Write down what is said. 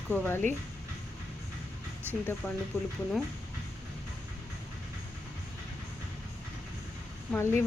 కోవాలి చింతపండు పులుపును. మళ్ళీ.